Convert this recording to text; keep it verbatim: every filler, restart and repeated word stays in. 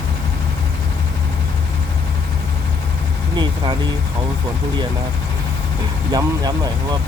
ที่นี่สถานีเขาสวนทุเรียนนะครับ ย้ำย้ำหน่อยเพราะว่า